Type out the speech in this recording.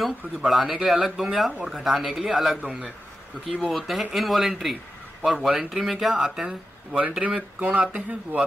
क्योंकि बढ़ाने के लिए अलग दोगे आप और घटाने के लिए अलग दोगे, क्योंकि वो होते हैं इनवॉलेंट्री। और वॉलेंट्री में क्या आते हैं, वॉलेंट्री में कौन आते हैं, वो।